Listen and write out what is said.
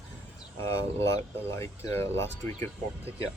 Like last উইকের পর থেকে।